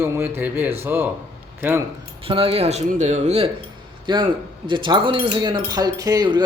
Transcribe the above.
경우에 대비해서 그냥 편하게 하시면 돼요. 이게 그냥 이제 작은 인쇄기는 8K 우리가.